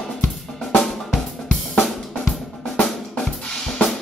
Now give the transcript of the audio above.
(no speech)